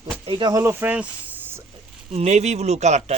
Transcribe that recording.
তো এইটা হলো friends navy blue কালারটা।